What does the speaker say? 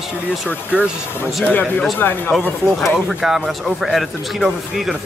Jullie een soort cursus van ons hebben. Dus over vloggen, over camera's, over editen, misschien over freerunnen.